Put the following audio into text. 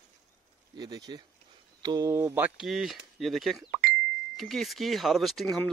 ये देखिए। तो बाकी ये देखिए, क्योंकि इसकी हार्वेस्टिंग हम